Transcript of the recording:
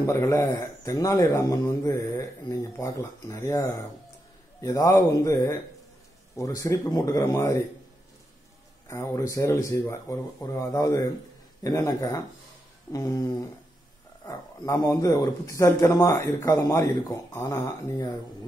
நண்பர்களை, தெனாலிராமன் வந்து நீங்கள் பார்க்கலாம். நிறையா ஏதாவது வந்து ஒரு சிரிப்பு மூட்டுக்கிற மாதிரி ஒரு செயல்களை செய்வார். ஒரு ஒரு அதாவது என்னன்னாக்கா, நாம் வந்து ஒரு புத்திசாலித்தனமாக இருக்காத மாதிரி இருக்கும். ஆனால் நீங்கள்